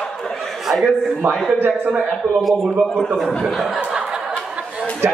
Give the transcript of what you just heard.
I guess Michael Jackson এত লম্বা moonwalk করতে পারবে না।